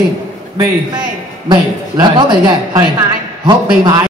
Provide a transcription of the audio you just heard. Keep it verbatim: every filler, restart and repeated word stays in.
未。未，兩個都未嘅。係。好，未買。